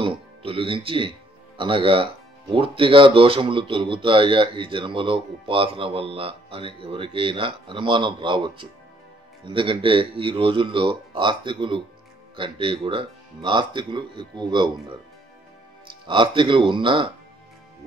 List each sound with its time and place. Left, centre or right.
0.0 s speech: centre
16.1 s speech: centre